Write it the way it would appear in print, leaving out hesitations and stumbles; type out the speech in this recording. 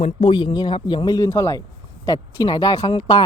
มือนปุยอย่างนี้นะครับ ยังไม่ลื่นเท่าไหร่ แต่ที่ไหนได้ข้างใต้